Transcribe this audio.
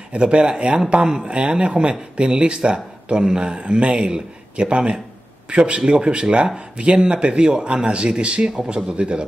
Εδώ πέρα, εάν έχουμε την λίστα των mail και πάμε λίγο πιο ψηλά, βγαίνει ένα πεδίο αναζήτηση, όπως θα το δείτε εδώ.